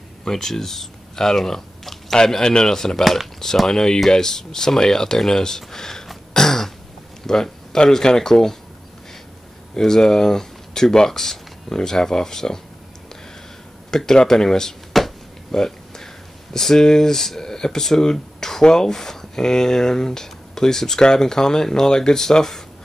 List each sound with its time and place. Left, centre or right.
0.2 s speech: centre
3.0 s speech: centre
3.5 s speech: centre
6.3 s throat clearing: centre
7.2 s speech: centre
9.8 s speech: centre
13.8 s speech: centre
15.5 s a sound: centre
16.5 s speech: centre